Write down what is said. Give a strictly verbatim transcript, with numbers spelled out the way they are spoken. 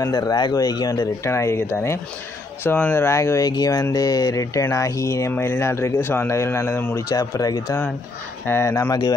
அந்த ரேகோய்க்கு வந்து ரிட்டர்ன் ஆகிருக்கு தானே. ஸோ அந்த ரேகோய்க்கு வந்து ரிட்டர்ன் ஆகி நம்ம ஏழு நாள் இருக்குது. ஸோ அந்த ஏழு நாள் வந்து முடித்தா பிறகு தான் நமக்கு.